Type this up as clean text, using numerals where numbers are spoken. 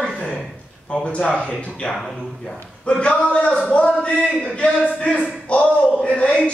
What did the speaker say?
Everything. เพราะพระเจ้าเห็นทุกอย่างและรู้ทุกอย่าง But God has one thing against this old and ancient.